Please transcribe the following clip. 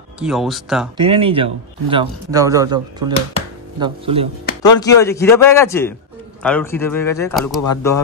কি অবস্থা। টেনে নিয়ে যাও, যাও যাও যাও যাও, চলে যাও, যাও চলে যাও। তোর কি হয়েছে? খিদে পেয়ে গেছে? কালুর খিদে পেয়ে গেছে, কালুকেও ভাত দেওয়া।